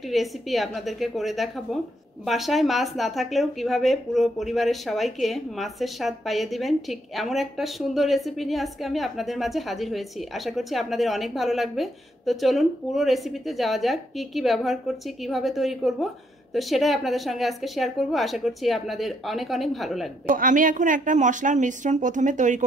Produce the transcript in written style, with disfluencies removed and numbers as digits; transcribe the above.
Recipe আপনাদেরকে করে দেখাবো। বাসায় মাছ না থাকলেও কিভাবে পুরো পরিবারের সবাইকে মাছের স্বাদ পাইয়ে দিবেন, ঠিক এমন একটা সুন্দর রেসিপি নিয়ে আজকে আমি আপনাদের মাঝে হাজির হয়েছি। আশা করছি আপনাদের অনেক ভালো লাগবে। তো চলুন পুরো রেসিপিতে যাওয়া যাক, কি কি ব্যবহার করছি, কিভাবে তৈরি করব, তো সেটাই আপনাদের সঙ্গে আজকে শেয়ার করব। আশা করছি আপনাদের অনেক অনেক ভালো লাগবে। তো আমি এখন একটা মশলার মিশ্রণ প্রথমে তৈরি।